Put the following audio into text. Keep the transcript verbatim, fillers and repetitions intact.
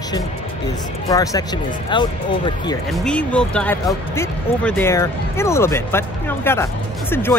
Is for our section is out over here, and we will dive a bit over there in a little bit, but you know, we gotta let's enjoy.